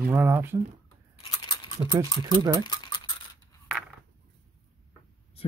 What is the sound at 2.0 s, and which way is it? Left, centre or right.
Speech, centre.